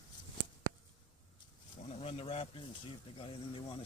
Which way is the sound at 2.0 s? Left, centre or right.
Left.